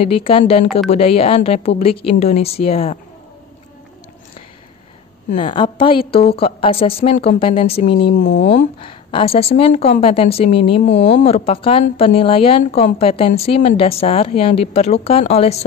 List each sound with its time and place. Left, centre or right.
0.0 s a woman's voice: left
5.4 s a woman's voice: left
8.2 s speech: left
8.5 s a woman's voice: left